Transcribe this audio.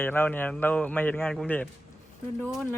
เลาเนี่ย เลามาเฮ็ดงานกรุงเทพ โดนๆ